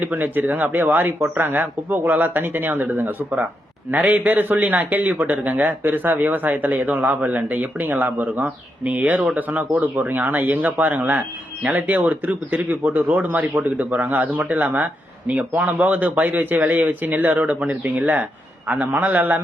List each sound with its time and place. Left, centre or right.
0.0 s speech: right